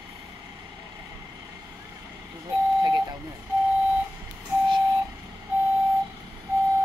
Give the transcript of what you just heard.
Just like peg it down there.